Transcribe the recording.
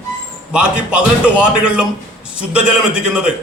ബാക്കി 18 വാർഡുകളിലും ശുദ്ധജലം എത്തിക്കുന്നത്.